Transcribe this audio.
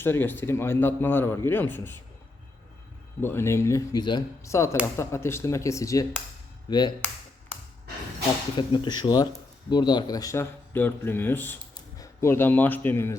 Tuşları göstereyim. Aydınlatmalar var. Görüyor musunuz? Bu önemli, güzel. Sağ tarafta ateşleme kesici ve aktif etme tuşu var. Burada arkadaşlar dörtlümüz. Burada marş düğmemiz.